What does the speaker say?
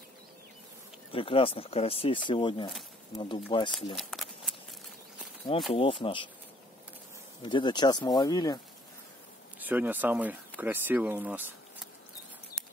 Прекрасных карасей сегодня надубасили. Вот улов наш. Где-то час мы ловили. Сегодня самый красивый у нас.